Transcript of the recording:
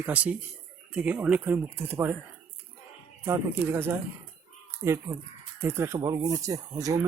কাশি থেকে অনেকখানি মুক্ত হতে পারে। তারপর কী দেখা যায়, এরপর তেঁতুলের একটা বড় গুণ হচ্ছে হজম।